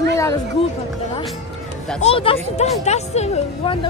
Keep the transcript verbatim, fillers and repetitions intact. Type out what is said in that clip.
Made out of gul. Oh, That's okay. that's that, that's the one that.